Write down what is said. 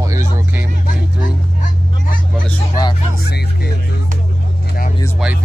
Israel came through. Brother Sharaf from the Saints came through. You know, I mean, his wife.